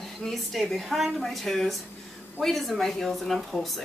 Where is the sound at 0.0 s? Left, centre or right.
Centre.